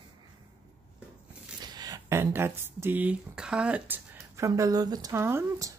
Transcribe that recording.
And that's the card from the Louis Vuitton.